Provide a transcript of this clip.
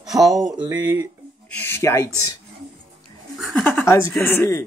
Holy shite. As you can see,